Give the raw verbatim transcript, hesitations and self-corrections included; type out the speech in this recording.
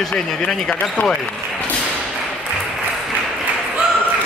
Движение, Вероника, готовимся.